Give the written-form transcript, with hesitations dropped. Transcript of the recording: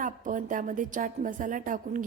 आपण त्यामध्ये चाट मसाला टाकून.